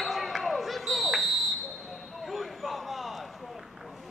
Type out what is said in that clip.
Kurwa mać!